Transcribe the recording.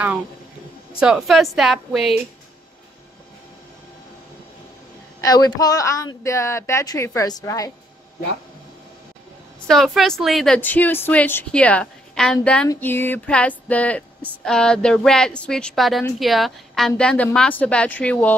On. So first step, we power on the battery first, right? Yeah. So firstly, the two switch here, and then you press the red switch button here, and then the master battery will